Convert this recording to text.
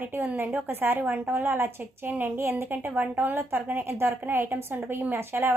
ఉందండి. ఒకసారి వన్ టౌన్లో అలా చెక్ చేయండి. ఎందుకంటే వన్ టౌన్లో దొరకని ఐటమ్స్ ఉండవు. ఈ మసాలా.